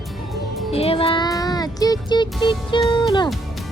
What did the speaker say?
เอวาจูจูจูจูเลย